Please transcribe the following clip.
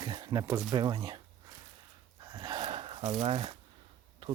Не позбивані. Але тут.